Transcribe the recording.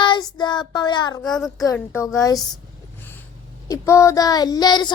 Guys, ഇതാ അപ്പൊ അവർ ഇറങ്ങാൻ നിൽക്കുകയാണ് കേട്ടോ ഗായ്സ്. ഇപ്പോ ഇതാ എല്ലാവരും.